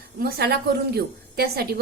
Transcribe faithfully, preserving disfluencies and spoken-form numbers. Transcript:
मसाला करून घेऊ. त्यासाठी.